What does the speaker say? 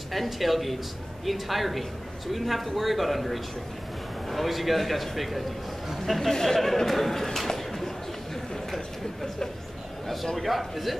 And tailgates the entire game, so we didn't have to worry about underage drinking. As long as you guys got your fake IDs. That's all we got. Is it?